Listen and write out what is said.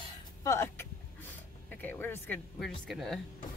Fuck. Okay, we're just gonna.